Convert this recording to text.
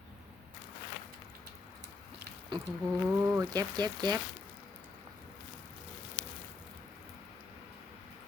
โอ้โหแจ๊บแจ๊บแจ๊บ